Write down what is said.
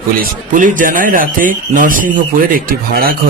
Police. Police জানায়, রাতে নরসিংহপুরের একটি ভাড়া ঘরে।